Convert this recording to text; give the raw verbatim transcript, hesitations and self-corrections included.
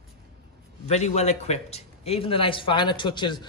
Very well equipped. Even the nice finer touches.